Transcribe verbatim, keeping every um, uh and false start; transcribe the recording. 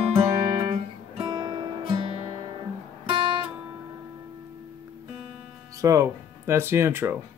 So that's the intro.